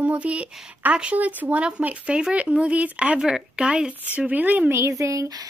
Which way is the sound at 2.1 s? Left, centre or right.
Right.